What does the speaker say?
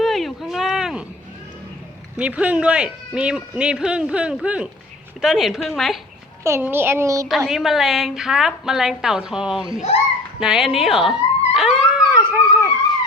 อยู่ข้างล่าง มีผึ้งด้วย มีนี่ผึ้งผึ้งผึ้งพี่ต้นเห็นผึ้งไหม เห็นมีอันนี้ด้วย อันนี้แมลงทับแมลงเต่าทองนี่ไหนอันนี้เหรอ ใช่ใช่